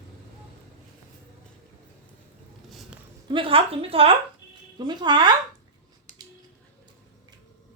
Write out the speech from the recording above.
তুমি খাও, তুমি খাও, তুমি খাও।